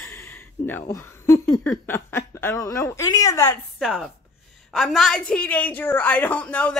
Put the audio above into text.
No, you're not. I don't know any of that stuff. I'm not a teenager. I don't know that.